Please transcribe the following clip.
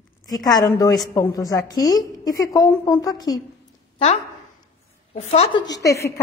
Ficaram dois pontos aqui e ficou um ponto aqui, tá? O fato de ter ficado